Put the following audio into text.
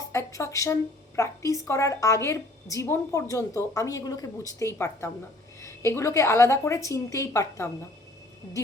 Attraction practice করার আগের জীবন পর্যন্ত আমি এগুলোকে বুঝতেই পারতাম না, এগুলোকে আলাদা করে চিনতেই পারতাম না।